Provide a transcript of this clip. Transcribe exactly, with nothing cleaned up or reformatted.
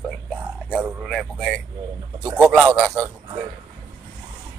Berkah. Ya lurune pokoke cukup lah, ora usah sugih.